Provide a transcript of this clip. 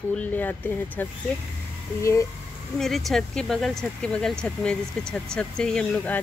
फूल ले आते हैं छत से। तो ये मेरे छत के बगल छत में, जिस पे छत से ही हम लोग आ।